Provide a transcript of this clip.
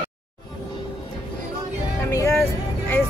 Amigas,